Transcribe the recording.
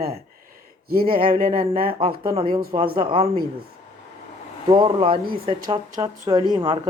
Yeni evlenenle alttan alıyorsunuz, fazla almayınız. Doğrular neyse çat çat söyleyin arkadaşlar.